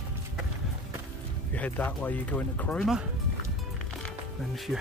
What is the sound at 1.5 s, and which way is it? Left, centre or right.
Speech, centre.